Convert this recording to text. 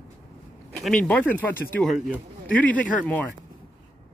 I mean, boyfriend's punches do hurt you. Who do you think hurt more?